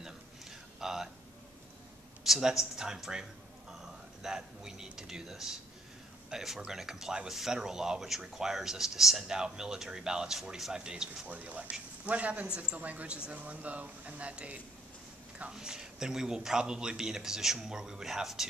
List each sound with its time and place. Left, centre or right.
0.0 s a sound: centre
2.2 s speech: centre
11.2 s speech: right; by 18.5 s centre